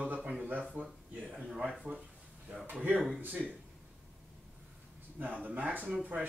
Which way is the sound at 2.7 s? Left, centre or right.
Right.